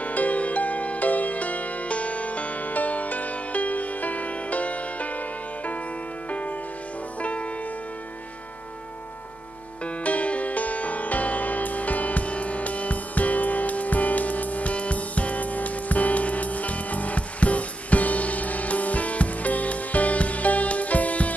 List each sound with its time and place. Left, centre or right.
0.0 s music: left
7.2 s music: left
9.8 s music: left